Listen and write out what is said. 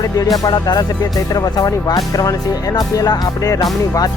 દેડિયાપાડા ધારાસભ્ય ચૈતર વસાવાની વાત કરવાની છે. એના પહેલાં આપણે રામની વાત.